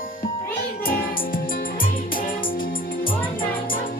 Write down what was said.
Прийде, прийде, вона до.